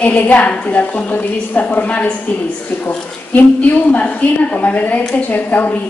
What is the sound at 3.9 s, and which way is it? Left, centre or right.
A woman's voice, left.